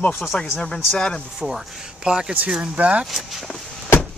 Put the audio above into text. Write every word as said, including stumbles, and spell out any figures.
Almost looks like it's never been sat in before. Pockets here and back.